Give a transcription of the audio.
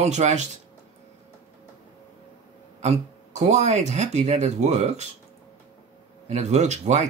Contrast. I'm quite happy that it works. And it works quite